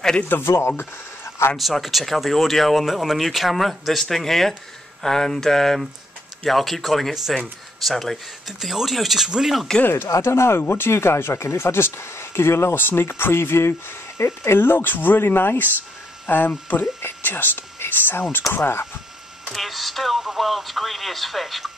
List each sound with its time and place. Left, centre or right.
0.2 s speech: left
1.6 s speech: centre
8.5 s speech: centre
9.8 s speech: left
18.5 s speech: left
19.5 s speech: centre